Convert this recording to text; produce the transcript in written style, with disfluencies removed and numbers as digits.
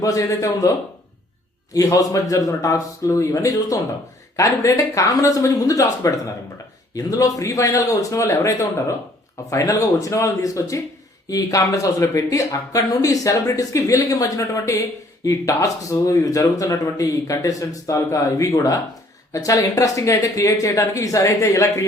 Boss ఏదైతే ఉందో ఈ హౌస్ మధ్య జరుగుతున్న టాస్క్లు ఇవన్నీ చూస్తూ ఉంటాం. కానీ ఇప్పుడు ఏంటంటే కామనర్స్ మధ్య ముందు టాస్క్ పెడుతున్నారు అనమాట. ఇందులో ఫ్రీ ఫైనల్గా వచ్చిన వాళ్ళు ఎవరైతే ఉంటారో ఆ ఫైనల్గా వచ్చిన వాళ్ళని తీసుకొచ్చి ఈ కామనర్స్ హౌస్లో పెట్టి అక్కడ నుండి ఈ సెలబ్రిటీస్కి వీళ్ళకి మధ్యనటువంటి ఈ టాస్క్స్, ఇవి జరుగుతున్నటువంటి ఈ కంటెస్టెంట్స్ తాలూకా ఇవి కూడా చాలా ఇంట్రెస్టింగ్ అయితే క్రియేట్ చేయడానికి ఈసారి అయితే ఇలా.